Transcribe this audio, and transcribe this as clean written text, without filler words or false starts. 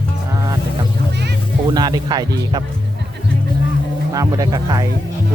ครับ ปูนาได้ขายดีครับ มาเมื่อใดก็ขายป